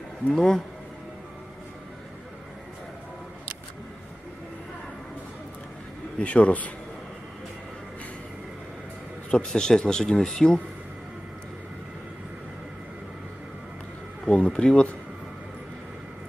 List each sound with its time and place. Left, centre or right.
0.3 s speech: centre
6.1 s speech: left
9.3 s speech: centre
14.2 s speech: centre